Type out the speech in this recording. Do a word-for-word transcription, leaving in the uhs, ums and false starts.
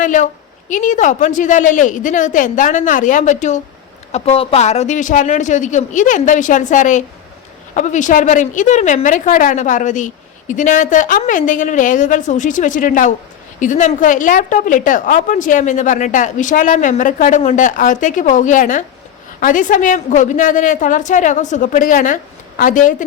അല്ലോ, ഇനി ഇത് ഓപ്പൺ ചെയ്താലല്ലേ ഇതിനകത്ത് എന്താണെന്ന് അറിയാൻ പറ്റൂ. അപ്പോൾ പാർവതി വിശാലിനോട് ചോദിക്കും, ഇതെന്താ വിശാൽ സാറേ? അപ്പോൾ വിശാൽ പറയും, ഇതൊരു മെമ്മറി കാർഡാണ് പാർവതി. ഇതിനകത്ത് അമ്മ എന്തെങ്കിലും രേഖകൾ സൂക്ഷിച്ചു വെച്ചിട്ടുണ്ടാവും. ഇത് നമുക്ക് ലാപ്ടോപ്പിലിട്ട് ഓപ്പൺ ചെയ്യാമെന്ന് പറഞ്ഞിട്ട് വിശാൽ ആ മെമ്മറി കാർഡും കൊണ്ട് അകത്തേക്ക് പോവുകയാണ്. അതേസമയം ഗോപിനാഥന് തളർച്ചാ രോഗം സുഖപ്പെടുകയാണ്. അദ്ദേഹത്തിന്.